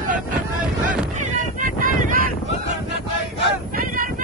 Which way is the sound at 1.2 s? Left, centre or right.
Right.